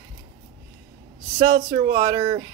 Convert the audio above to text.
Seltzer water.